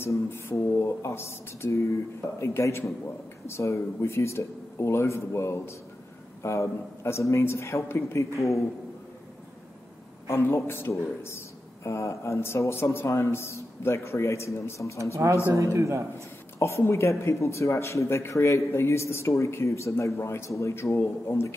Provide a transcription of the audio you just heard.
For us to do engagement work. So we've used it all over the world as a means of helping people unlock stories. And so sometimes they're creating them, sometimes we How do they do that? Often we get people to actually, they use the story cubes and they write or they draw on the